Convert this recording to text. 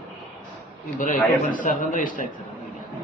ಈಗ ಬರೋ equipments sir ಅಂದ್ರೆ ಎಷ್ಟಾಯ್ತು ಸರ್ ಈಗ?